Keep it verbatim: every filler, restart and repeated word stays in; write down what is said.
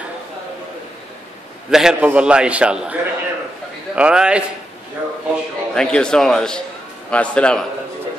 The help of Allah, inshallah. All right? Thank you so much. مع السلامة.